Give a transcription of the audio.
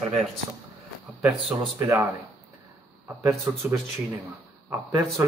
Perso, ha perso l'ospedale, ha perso il supercinema, ha perso.